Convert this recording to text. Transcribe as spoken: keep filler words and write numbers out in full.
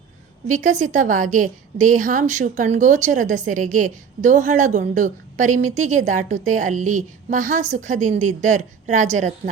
ವಿಕಸಿತವಾಗೆ ದೇಹಾಂಶು ಕಣ್ಗೋಚರದ ಸೆರೆಗೆ ದೋಹಳಗೊಂಡು ಪರಿಮಿತಿಗೆ ದಾಟುತೆ ಅಲ್ಲಿ ಮಹಾ ಸುಖದಿಂದಿದ್ದರ್ ರಾಜರತ್ನ.